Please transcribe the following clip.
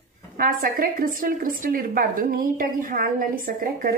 ಆ ಸಕ್ಕರೆ crystal crystal ಇರಬಾರ್ದು, ನೀಟಾಗಿ ಹಾಲಿನಲ್ಲಿ ಸಕ್ಕರೆ.